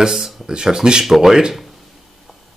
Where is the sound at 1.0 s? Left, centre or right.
Centre.